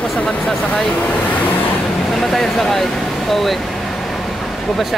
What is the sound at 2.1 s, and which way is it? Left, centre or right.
Speech, centre.